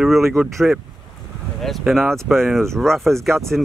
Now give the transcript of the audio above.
A really good trip. You know, it's been as rough as guts in